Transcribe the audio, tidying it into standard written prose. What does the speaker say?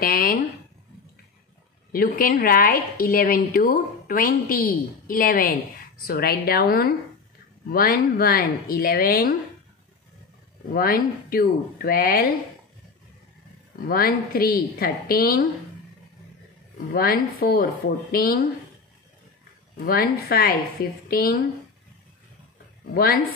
10. Look and write 11 to 20. 11. So write down 1 1 11, 1 2 12, 1 3 13, 1 4 14, 1 5 15, 1.